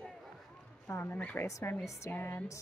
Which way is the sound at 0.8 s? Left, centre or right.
Left.